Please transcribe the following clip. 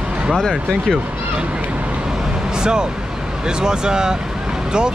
Brother, thank you. So, this was a dolphin.